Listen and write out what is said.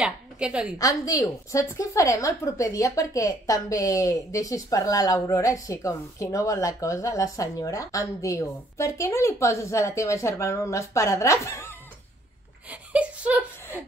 Què t'ha dit? Em diu: "Saps què farem el proper dia perquè també deixis parlar l'Aurora?", així com qui no vol la cosa, la senyora em diu: "Per què no li poses a la teva germana un esparadrap?" I surt.